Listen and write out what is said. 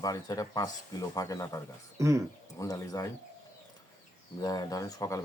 বাড়ি ছেড়ে 5 কিলো ফাঁকে নাটার গাছ। হুন্ডালি যাই, ধরেন সকাল।